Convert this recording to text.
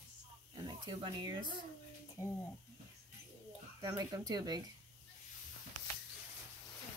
And make two bunny ears. Don't make them too big.